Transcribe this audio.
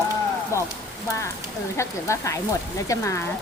บอกว่าเออถ้าเกิดว่าขายหมดแล้วจะมา